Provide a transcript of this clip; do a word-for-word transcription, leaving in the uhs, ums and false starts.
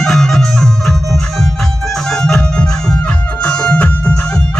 (no speech)